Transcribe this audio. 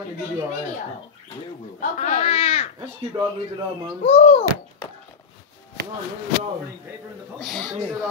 Video. Okay. That's a cute dog. Look at the dog, Mom. Ooh. Mom, look at the dog.